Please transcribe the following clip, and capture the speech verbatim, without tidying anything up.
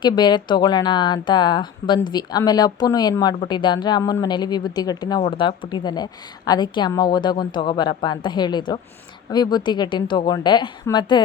ಬೇರೆ ತೊಗೊಳ್ಳೋಣ ಅಂತ ಬಂದ್ವಿ. ಆಮೇಲೆ ಅಪ್ಪುನು ಏನು ಮಾಡಿಬಿಟ್ಟಿದ್ದ ಅಂದರೆ, ಅಮ್ಮನ ಮನೇಲಿ ವಿಭೂತಿ ಗಟ್ಟಿನ ಒಡೆದಾಕ್ಬಿಟ್ಟಿದ್ದಾನೆ. ಅದಕ್ಕೆ ಅಮ್ಮ ಹೋದಾಗ ಒಂದು ತೊಗೊಬರಪ್ಪ ಅಂತ ಹೇಳಿದರು. ವಿಭೂತಿ ಗಟ್ಟಿನ ತೊಗೊಂಡೆ. ಮತ್ತು.